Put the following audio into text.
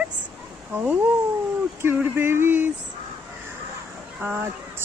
Oh, cute babies.